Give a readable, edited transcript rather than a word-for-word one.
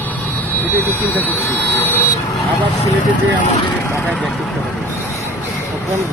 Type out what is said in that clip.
সেটাই তো চিন্তা করছি। আবার সিলেটে যে আমাদের ঢাকায় ব্যাক করতে হবে, তখন।